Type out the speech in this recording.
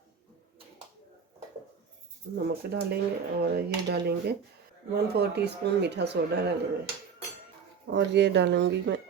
नमक डालेंगे और ये डालेंगे 1/4 टीस्पून मीठा सोडा डालेंगे और ये डालूँगी मैं।